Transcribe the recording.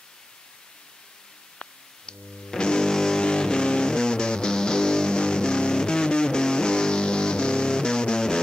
(no speech)